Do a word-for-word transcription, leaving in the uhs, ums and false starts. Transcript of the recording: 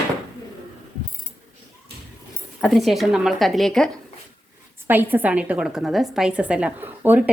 അതിനുശേഷം നമ്മൾക്കതിലേക്ക് സ്പൈസസ് ആണ് ഇട്ട് കൊടുക്കുന്നത്. സ്പൈസസ് എല്ലാം ഒരു.